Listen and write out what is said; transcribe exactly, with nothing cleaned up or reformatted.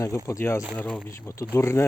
Podjazda robić, bo to durne.